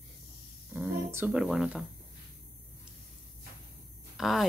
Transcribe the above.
Súper bueno está. Ay.